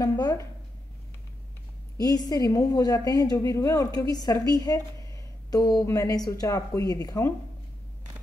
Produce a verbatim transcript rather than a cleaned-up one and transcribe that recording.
Number, ये इससे remove हो जाते हैं जो भी रुए, और क्योंकि सर्दी है तो मैंने सोचा आपको ये दिखाऊं।